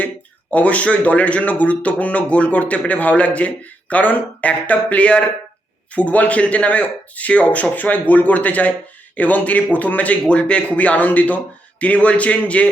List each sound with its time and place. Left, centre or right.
0.5 s speech: left